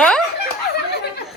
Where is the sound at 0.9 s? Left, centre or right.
Left.